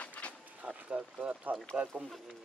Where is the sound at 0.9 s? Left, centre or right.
Right.